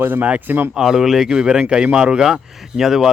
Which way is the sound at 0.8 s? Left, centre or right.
Centre.